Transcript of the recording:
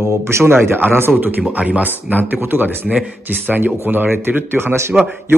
部署内で争う時もあります。なんてことがですね、実際に行われているっていう話はよ